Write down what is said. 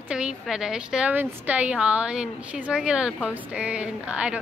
To be finished, and I'm in study hall and she's working on a poster and I don't